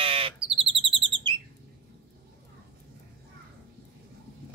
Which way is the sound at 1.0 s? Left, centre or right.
Centre.